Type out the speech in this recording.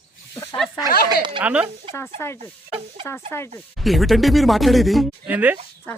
అను. ఏమిటండి మీరు మాట్లాడేది? ఏంది?